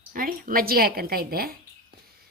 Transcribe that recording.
ನೋಡಿ, ಮಜ್ಜಿಗೆ ಹಾಕಂತ ಇದ್ದೆ.